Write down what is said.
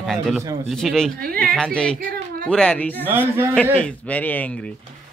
खान्छ लु, लु छिटै खान्छ, पुरा रिस, is very angry.